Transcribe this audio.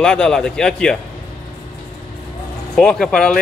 Lado a lado aqui. Aqui, ó. Forca paralela.